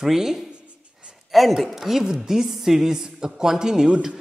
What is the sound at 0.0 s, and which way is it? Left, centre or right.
A woman's voice, centre.